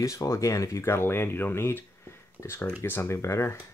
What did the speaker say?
Useful, again, if you've got a land you don't need, discard it to get something better.